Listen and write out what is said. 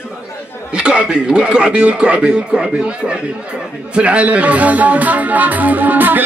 الكعبي والكعبي والكعبي في العالمي.